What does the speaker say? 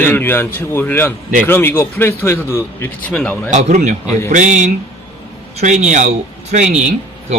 뇌를 위한 최고 훈련. 네. 그럼 이거 플레이스토어에서도 이렇게 치면 나오나요? 아, 그럼요. 예, 아, 예. Brain training하고 트레이닝.